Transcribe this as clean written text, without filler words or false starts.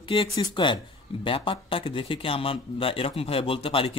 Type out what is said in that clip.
K x square. ব্যাপারটাকে দেখে কি আমরা এরকমভাবে বলতে পারি?